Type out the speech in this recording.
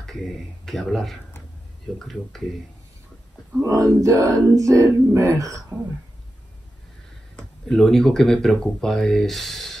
Que hablar. Yo creo que Cuanto antes mejor. Lo único que me preocupa es